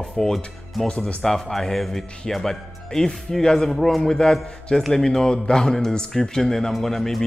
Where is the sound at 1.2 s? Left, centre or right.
Centre.